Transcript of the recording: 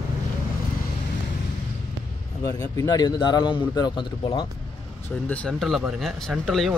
பாருங்க, பின்னாடி வந்து தாராளமாக 3 பேர் உட்காந்துட்டு போகலாம். ஸோ இந்த சென்டரில் பாருங்கள், சென்டர்லையும்.